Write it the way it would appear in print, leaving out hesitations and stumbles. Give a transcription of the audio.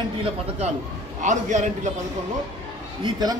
గ్యారంటీల పథకాలు, 6 గ్యారంటీల పథకంలో ఈ తెలంగాణ.